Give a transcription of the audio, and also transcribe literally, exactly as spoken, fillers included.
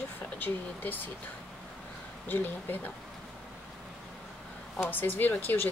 De, de tecido, de linha, perdão. Ó, vocês viram aqui o jeito